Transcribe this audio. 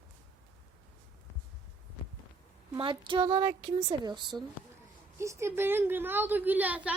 Maççı olarak kimi seviyorsun? İşte Bellingham, Arda Güler.